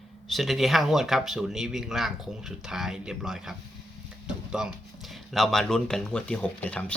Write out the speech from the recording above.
สถิติ5งวดครับสูตรนี้วิ่งล่างโค้งสุดท้ายเรียบร้อยครับ ถูกต้อง เรามาลุ้นกันงวดที่ 6 จะทำ